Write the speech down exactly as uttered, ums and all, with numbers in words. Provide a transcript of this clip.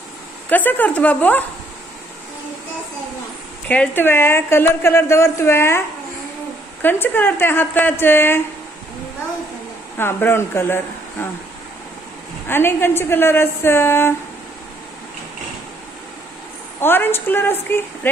कसं करतो बाबू? खेळतवे colour colour दवरतवे. कंच कलर ते हाताचे? हा, ब्राऊन कलर. हा, आणि कंच कलर अस? ऑरेंज कलर अस की?